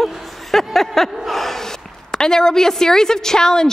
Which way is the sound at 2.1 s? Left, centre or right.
Centre.